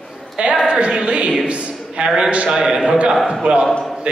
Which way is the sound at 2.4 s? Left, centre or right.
Centre.